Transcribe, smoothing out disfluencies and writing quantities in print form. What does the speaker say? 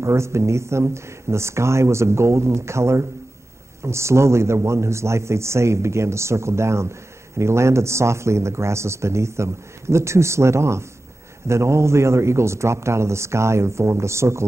Earth beneath them, and the sky was a golden color. And slowly the one whose life they'd saved began to circle down, and he landed softly in the grasses beneath them. And the two slid off. And then all the other eagles dropped out of the sky and formed a circle.